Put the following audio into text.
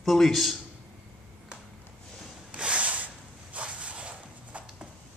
The lease.